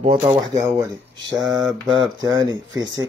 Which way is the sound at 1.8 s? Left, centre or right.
Centre.